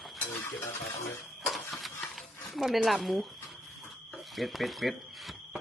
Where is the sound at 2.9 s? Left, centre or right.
Centre.